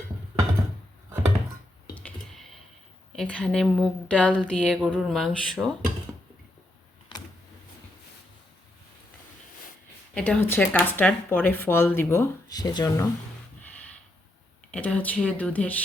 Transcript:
এখানে মুগ ডাল দিয়ে গরুর মাংস। এটা হচ্ছে কাস্টার্ড, পরে ফল দিব সেজন্য। এটা হচ্ছে দুধের।